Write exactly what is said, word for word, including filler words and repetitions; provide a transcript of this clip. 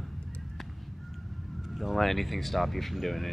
Don't let anything stop you from doing it.